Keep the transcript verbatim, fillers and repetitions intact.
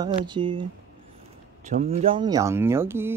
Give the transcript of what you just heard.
점장 양력이.